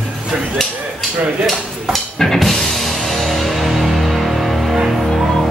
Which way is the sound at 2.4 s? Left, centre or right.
Centre.